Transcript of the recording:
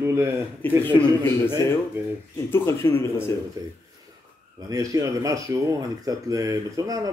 תוכל שונו מקללותיה, תוכל שונו מכלסהו. ואני אשאיר על זה משהו, אני קצת מצונן.